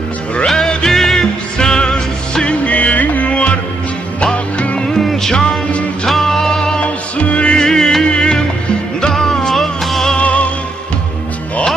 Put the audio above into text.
Redif sesi var, bakın çantasında.